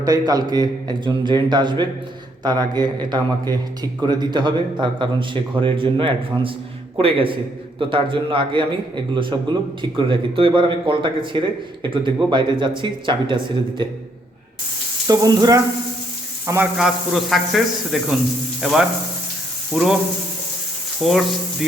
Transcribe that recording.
কালকে একজন রেন্ট আসবে, তার আগে এটা আমাকে ঠিক করে দিতে হবে, তার কারণ সে ঘরের জন্য অ্যাডভান্স করে গেছে। তো তার জন্য আগে আমি এগুলো সবগুলো ঠিক করে রাখি। তো এবার আমি কলটাকে ছেড়ে একটু দেখবো, বাইরে যাচ্ছি চাবিটা ছেড়ে দিতে। তো বন্ধুরা, আমার কাজ পুরো সাকসেস। দেখুন এবার পুরো ফোর্স দিয়ে।